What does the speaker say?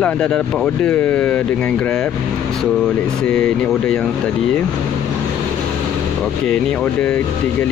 Anda dah dapat order dengan Grab. So let's say ni order yang tadi. Okey, ni order.